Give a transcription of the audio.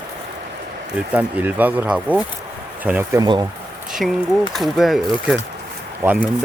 일단 1박을 하고 저녁 때 뭐 친구, 후배 이렇게 왔는데.